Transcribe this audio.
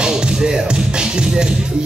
Hotel. She said,